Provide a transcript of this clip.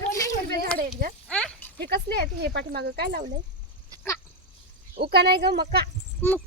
कसले हिरवे झाड आहेत ग? हे कसले आहेत? हे पाठीमागं काय लावलंय? उका नाही ग, मका.